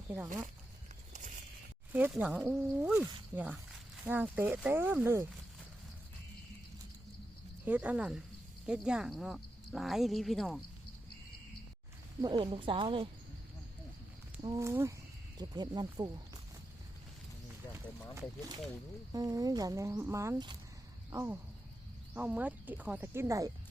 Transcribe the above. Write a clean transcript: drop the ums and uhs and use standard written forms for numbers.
พี่น้องเนาะ เฮ็ดหยังอุ้ยอย่าย่างเตะเต็มเลย เฮ็ดอันนั้นเฮ็ดย่างเนาะหลายอีหลีพี่น้อง มาเอิญลูกสาวเลย โอ้ยเก็บเห็ดมันปู อยากไปหมานไปเฮ็ดปูอยู่ เอออย่าเนี่ยมัน เอาเมื่อขอตะกินได้